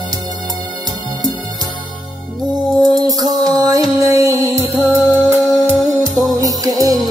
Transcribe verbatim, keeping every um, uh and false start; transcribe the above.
Buông khói ngây thơ tôi kể.